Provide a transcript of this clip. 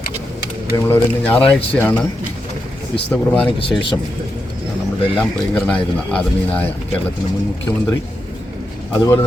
പ്രിയമുള്ളവർ, ഇന്ന് ഞായറാഴ്ചയാണ്. വിശുദ്ധ കുർബാനയ്ക്ക് ശേഷം നമ്മളുടെ എല്ലാം പ്രിയങ്കരനായിരുന്ന ആദരണീയനായ കേരളത്തിന്റെ മുൻ മുഖ്യമന്ത്രി, അതുപോലെ.